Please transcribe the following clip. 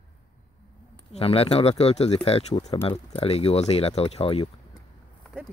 És nem lehetne oda költözni Felcsútra, mert ott elég jó az élet, ahogy halljuk.